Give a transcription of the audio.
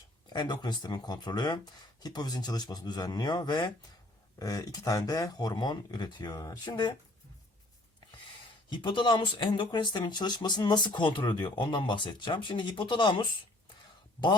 Endokrin sistemin kontrolü, hipofizin çalışmasını düzenliyor ve iki tane de hormon üretiyor. Şimdi hipotalamus endokrin sistemin çalışmasını nasıl kontrol ediyor? Ondan bahsedeceğim. Şimdi hipotalamus